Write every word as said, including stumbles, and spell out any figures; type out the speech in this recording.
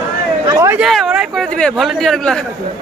ওই যে ওরাই করে দিবে ভলেন্টিয়ার গুলা।